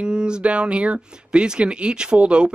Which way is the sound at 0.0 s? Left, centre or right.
Right.